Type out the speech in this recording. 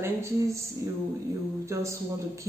Challenges, you just want to keep.